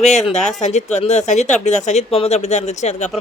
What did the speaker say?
இருந்தா சஞ்சித் வந்து, சஞ்சித் அப்படி தான், சஞ்சித் போகும்போது அப்படி தான் இருந்துச்சு. அதுக்கப்புறம்.